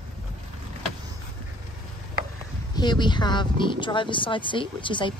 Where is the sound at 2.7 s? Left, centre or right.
Centre.